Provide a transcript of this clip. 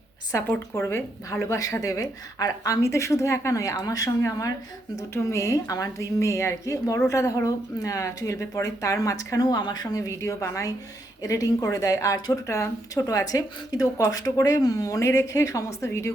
Support করবে, ভালোবাসা দেবে। আর আমি তো শুধু একা নয়, আমার সঙ্গে আমার দুটো মেয়ে, আমার দুই মেয়ে আর কি। বড়োটা ধরো 12-এ পড়ে, তার মাঝখানেও আমার সঙ্গে ভিডিও বানায়, এডিটিং করে দেয়। আর ছোটোটা ছোটো আছে, কিন্তু ও কষ্ট করে মনে রেখে সমস্ত ভিডিও।